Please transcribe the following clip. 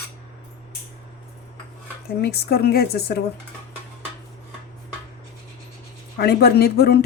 ते मिक्स करून घ्यायचं सर्व आणि बरणीत भरून.